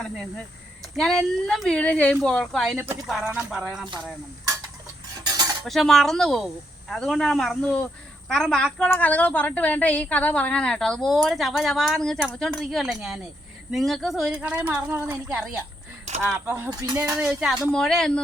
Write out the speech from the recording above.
ഞാൻ എന്നും വീഡിയോ ചെയ്യുമ്പോൾ ഓർക്കും അതിനെപ്പറ്റി പറയണം പറയണം പറയണം, പക്ഷെ മറന്നു പോകും. അതുകൊണ്ടാണ് മറന്നു പോകും. കാരണം ബാക്കിയുള്ള കഥകൾ പറഞ്ഞിട്ട് വേണ്ട ഈ കഥ പറയാനായിട്ടോ. അതുപോലെ ചവ ചവാ നിങ്ങൾ ചവച്ചോണ്ടിരിക്കുമല്ലോ. ഞാൻ നിങ്ങൾക്ക് സൂര്യക്കടയെ മറന്നുണ്ടെന്ന് എനിക്കറിയാം. അപ്പോൾ പിന്നെ എന്താണെന്ന് ചോദിച്ചാൽ അത് മുഴ എന്ന്.